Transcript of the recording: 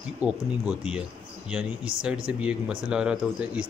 की ओपनिंग होती है, यानी इस साइड से भी एक मसल आ रहा होता है, इस।